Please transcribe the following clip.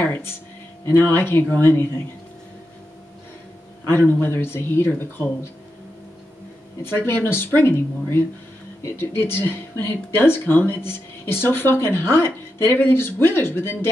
Carrots, and now I can't grow anything. I don't know whether it's the heat or the cold. It's like we have no spring anymore. When it does come, it's so fucking hot that everything just withers within